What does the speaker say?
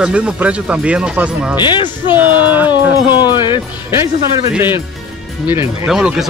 Al mismo precio también, no pasa nada. ¡Eso! Eso es saber vender. Sí. Miren. Tengo lo que